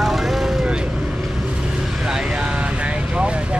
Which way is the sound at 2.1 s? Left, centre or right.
Centre.